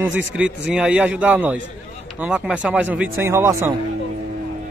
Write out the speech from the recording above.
Uns inscritos aí e ajudar nós. Vamos lá começar mais um vídeo sem enrolação.